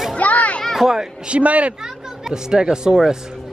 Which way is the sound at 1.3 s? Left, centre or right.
Right.